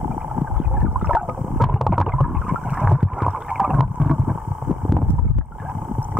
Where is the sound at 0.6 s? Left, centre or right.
Centre.